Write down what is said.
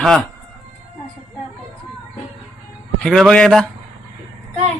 हा. असं टाकायचं. इकडे बघ एकदा. काय?